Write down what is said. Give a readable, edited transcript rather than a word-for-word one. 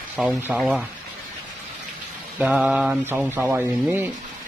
Saung sawah. Dan saung sawah ini